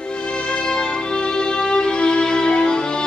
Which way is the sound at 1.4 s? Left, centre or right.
Left.